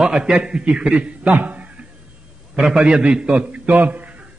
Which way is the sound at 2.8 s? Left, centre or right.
Right.